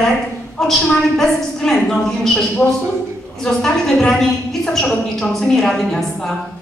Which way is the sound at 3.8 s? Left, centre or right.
Centre.